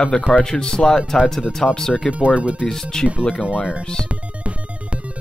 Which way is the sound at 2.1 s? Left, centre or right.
Right.